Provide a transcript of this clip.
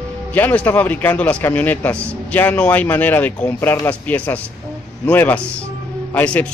Ya no está fabricando las camionetas, ya no hay manera de comprar las piezas nuevas, a excepción.